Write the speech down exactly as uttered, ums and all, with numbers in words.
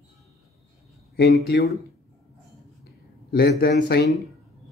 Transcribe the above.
Include less than sign.